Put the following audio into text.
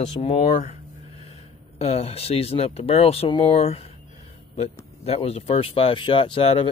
Some more, season up the barrel some more, but that was the first 5 shots out of it.